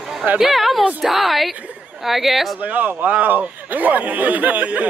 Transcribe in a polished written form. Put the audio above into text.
Yeah, I almost died, I guess. I was like, oh, wow.